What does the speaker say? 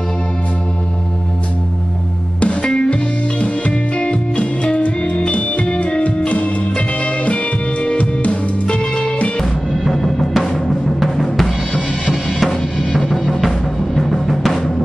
(no speech)